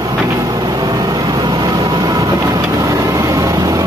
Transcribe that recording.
(no speech)